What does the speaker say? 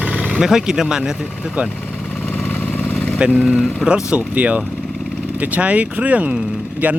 ไม่ค่อยกินน้ำมันนะทุกคน เป็นรถสูบเดียว จะใช้เครื่องยัน